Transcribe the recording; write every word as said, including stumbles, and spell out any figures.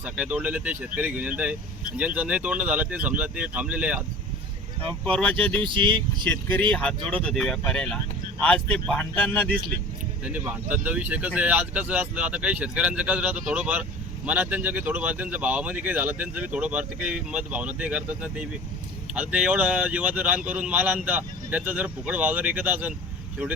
सकाळी तोडलेले ते शेतकरी घेऊन येत आहे आणि ज्यांचं नाही तोडणं झालं ते समजा ते थांबलेले आहे आज. अ, परवाच्या दिवशी शेतकरी हात जोडत होते व्यापाऱ्याला, आज ते भांडताना दिसले. त्यांनी भांडताचा विषय कसं आहे, आज कसं असलं आता काही शेतकऱ्यांचं कसं राहतं, थोडंफार मनात त्यांच्या काही थोडंफार त्यांच्या भावामध्ये काही झालं, त्यांचं बी थोडंफार ते काही मत भावना ते करतात ना ते बी. आता ते एवढं जीवाचं रान करून माल आणता, त्यांचा जर फुकट भाव जर विकत असेल शेवटी.